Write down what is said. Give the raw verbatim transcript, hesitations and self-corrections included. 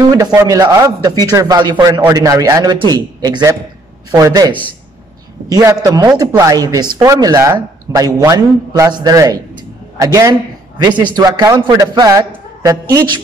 The formula of the future value for an ordinary annuity, except for this. You have to multiply this formula by one plus the rate. Again, this is to account for the fact that each